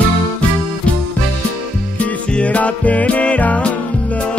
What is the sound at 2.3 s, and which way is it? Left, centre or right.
Music, left.